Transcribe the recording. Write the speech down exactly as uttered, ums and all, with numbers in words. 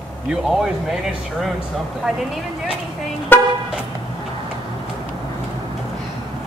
You always manage to ruin something. I didn't even do anything.